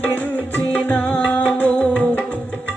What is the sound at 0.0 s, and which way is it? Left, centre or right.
Music, left.